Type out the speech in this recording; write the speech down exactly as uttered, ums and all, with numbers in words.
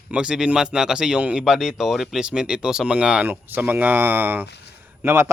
Mag seven months na kasi yung iba dito, replacement ito sa mga ano, sa mga namatay.